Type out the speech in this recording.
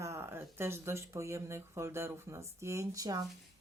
Też dość pojemnych folderów na zdjęcia.